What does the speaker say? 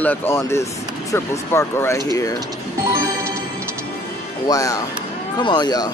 Luck on this triple sparkle right here. Wow. Come on, y'all.